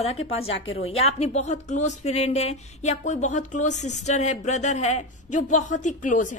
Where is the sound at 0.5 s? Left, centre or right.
Left.